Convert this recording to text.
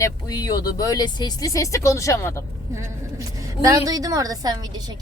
Hep uyuyordu. Böyle sesli sesli konuşamadım. Ben duydum orada sen video.